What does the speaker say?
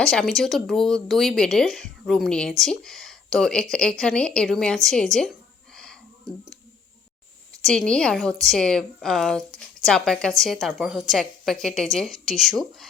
আমি যেহেতু দুই বেডের রুম নিয়েছি, তো এখানে এ রুমে আছে এই যে চিনি আর হচ্ছে চা প্যাক আছে, তারপর হচ্ছে এক প্যাকেট এই যে টিস্যু।